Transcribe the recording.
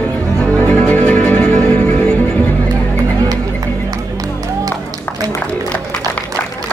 Thank you.